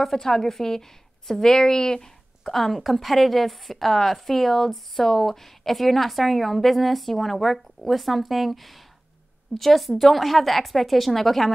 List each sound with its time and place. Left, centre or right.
0.0 s a woman's voice: centre
2.4 s a woman's voice: centre